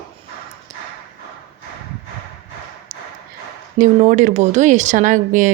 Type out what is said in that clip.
ನೀವು ನೋಡಿರ್ಬೋದು ಎಷ್ಟು ಚೆನ್ನಾಗಿ.